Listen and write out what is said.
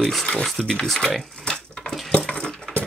It's supposed to be this way.